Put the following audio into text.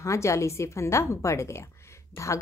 यहाँ जाली से फंदा बढ़ गया। धागा।